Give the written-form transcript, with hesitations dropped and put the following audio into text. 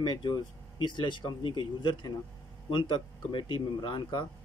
में जो पीस्लैश कंपनी के यूज़र थे ना, उन तक कमेटी मेम्बरान का।